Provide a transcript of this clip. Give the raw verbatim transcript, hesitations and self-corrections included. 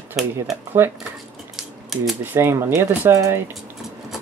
Until you hear that click. Do the same on the other side.